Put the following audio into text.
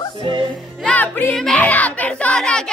La primera persona que